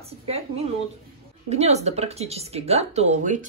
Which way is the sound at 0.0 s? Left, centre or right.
Right.